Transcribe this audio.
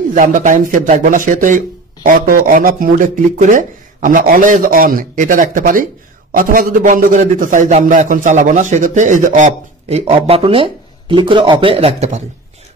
যে আমরা time set রাখবো না, সেহেতু এই auto on of মোডে ক্লিক করে আমরা অলওয়েজ অন এটা রাখতে পারি। অথবা যদি বন্ধ করে দিতে চাই যে আমরা এখন চালাবো না, সেক্ষেত্রে এই যে অফ, এই অফ বাটনে ক্লিক করে অফে রাখতে পারি।